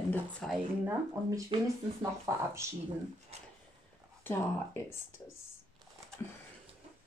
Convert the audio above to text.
Zeigen, ne? Und mich wenigstens noch verabschieden. Da ist es.